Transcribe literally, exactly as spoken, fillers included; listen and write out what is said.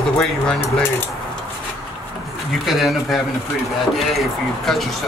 The way you run your blade, you could end up having a pretty bad day if you cut yourself.